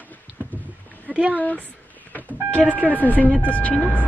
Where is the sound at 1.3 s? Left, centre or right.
Left.